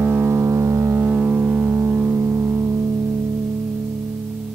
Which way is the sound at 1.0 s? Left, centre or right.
Right.